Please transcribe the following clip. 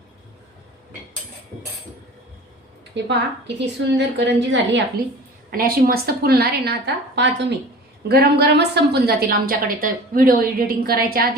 हे पहा किती सुंदर करंजी झाली आपली आणि अशी मस्त फुलणार आहे ना आता. पहा तुम्ही, गरम गरमच संपून जातील आमच्याकडे तर व्हिडिओ एडिटिंग करायच्या आधी.